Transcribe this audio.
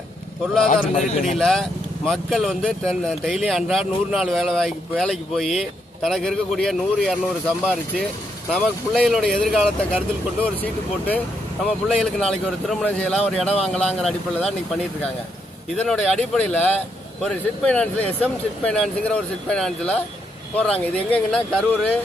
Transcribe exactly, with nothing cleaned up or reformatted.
பொருளாதார நெருக்கடியில் மக்கள் வந்து டெய்லி அன்றாட நூறு நாள் வேலை வாய்க்கு வேலைக்கு போய் தனக்கு இருக்கக்கூடிய நூறு இரநூறு சம்பாரித்து நமக்கு பிள்ளைகளோட எதிர்காலத்தை கருத்தில் கொண்டு ஒரு சீட்டு போட்டு நம்ம பிள்ளைகளுக்கு நாளைக்கு ஒரு திருமணம் செய்யலாம், ஒரு இடம் வாங்கலாங்கிற அடிப்படையில் தான் இன்றைக்கி பண்ணிட்டு இருக்காங்க. இதனுடைய அடிப்படையில் ஒரு சிட் ஃபைனான்ஸில் எஸ்எம் சிட் ஃபைனான்ஸுங்கிற ஒரு சிட் ஃபைனான்ஸில் போடுறாங்க. இது எங்கெங்கன்னா கரூர்.